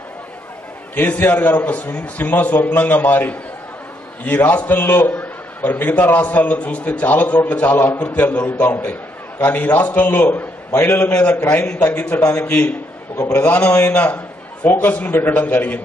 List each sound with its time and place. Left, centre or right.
0.9 s a man's voice: left